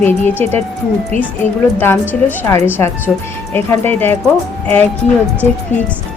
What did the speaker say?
বেরিয়েছে, এটা 2 পিস, এগুলোর দাম ছিল 750। এখানটায় দেখো একই হচ্ছে ফিক্স।